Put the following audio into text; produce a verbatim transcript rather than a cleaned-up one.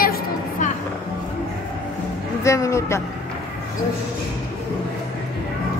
Już to trwa? Dwie minuty.